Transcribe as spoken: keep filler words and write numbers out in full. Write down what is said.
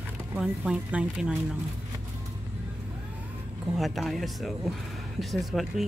one point nine nine lang. Kuha tayo. So, this is what we